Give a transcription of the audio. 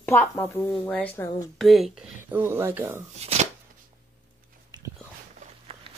Popped my balloon last night. It was big. It looked like a.